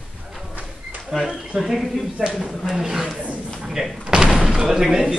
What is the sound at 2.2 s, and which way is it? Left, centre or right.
Speech, centre.